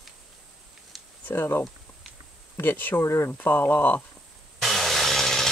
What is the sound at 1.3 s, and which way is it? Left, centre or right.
Speech, left.